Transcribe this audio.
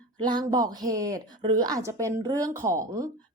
ลางบอกเหตุ หรืออาจจะเป็นเรื่องของ